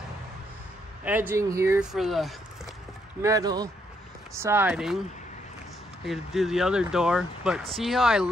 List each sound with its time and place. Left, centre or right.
1.0 s speech: centre
3.2 s speech: centre
6.0 s speech: centre